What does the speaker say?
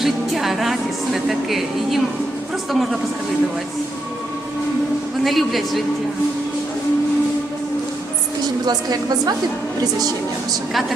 Життя радісне таке, і їм просто можна позавидувати. Вони люблять життя. Скажіть, будь ласка, як вас звати, прізвище, ім'я ваше? Катерина.